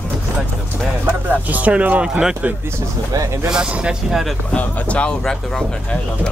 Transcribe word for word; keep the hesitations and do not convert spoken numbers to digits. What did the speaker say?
It's like the bed. Just turn it on and connect it. This is a bed. And then I seen that she had a, a, a towel wrapped around her head.